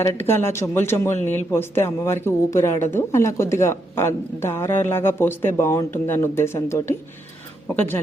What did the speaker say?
డైరెక్ట్గా అలా చెంబులు చెంబులు నీళ్ళు పోస్తే అమ్మవారికి ఊపిరాడదు. అలా కొద్దిగా దారలాగా పోస్తే బాగుంటుంది అన్న ఉద్దేశంతో ఒక.